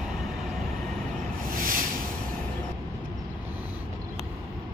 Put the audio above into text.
(no speech)